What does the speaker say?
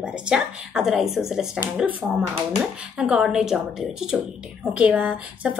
വരച്ചാൽ അതൊരു isosceles triangle form ஆகும்னு நான் கோஆர்டினேட் ஜாமெட்ரி வச்சு சொல்லிட்டேன். ஓகேவா? ஸோ.